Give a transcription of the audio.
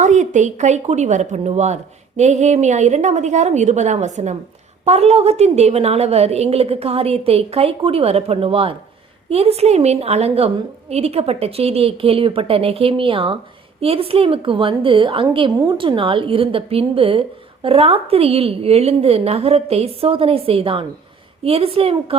காரியத்தை கைகூடி வர பண்ணுவார். நெகேமியா 2ஆம் அதிகாரம் 20ஆம் வசனம். பரலோகத்தின் தேவனானவர் எங்களுக்கு காரியத்தை கைகூடி வர பண்ணுவார். எருசலேமின் அலங்கம் இடிக்கப்பட்ட செய்தியை கேள்விப்பட்ட நெகேமியா எருசலேமுக்கு வந்து அங்கே 3 நாள் இருந்த பின்பு ராத்திரியில் எழுந்து நகரத்தை சோதனை செய்தான். எருசலேம்.